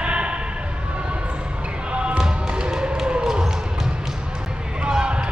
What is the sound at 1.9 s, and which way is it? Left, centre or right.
Basketball bounce, right.